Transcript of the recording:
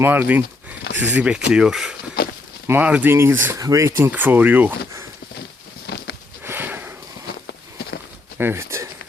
Mardin sizi bekliyor. Mardin is waiting for you. Evet.